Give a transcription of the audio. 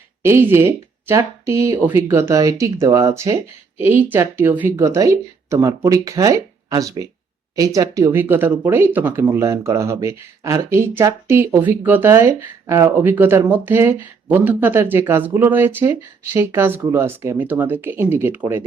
এই যে চারটি অভিজ্ঞতায় টিক দেওয়া আছে, এই চারটি অভিজ্ঞতাই তোমার পরীক্ষায় আসবে। এই চারটি অভিজ্ঞতার উপরেই তোমাকে মূল্যায়ন করা হবে। আর এই চারটি অভিজ্ঞতার মধ্যে বন্ধু খাতার যে কাজগুলো রয়েছে সেই কাজগুলো আজকে আমি তোমাদেরকে ইন্ডিকেট করে।